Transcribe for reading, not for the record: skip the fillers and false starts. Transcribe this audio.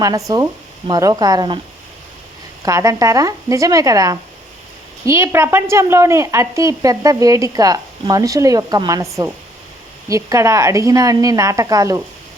మనసు మరో కారణం. కాదంటారా? నిజమే కదా. ఈ ప్రపంచంలోని అతి పెద్ద వేదిక మనుషుల యొక్క మనసు. ఇక్కడ అడిగిన అన్ని నాటకాలు.